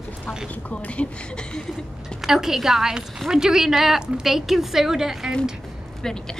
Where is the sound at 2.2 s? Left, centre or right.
Centre.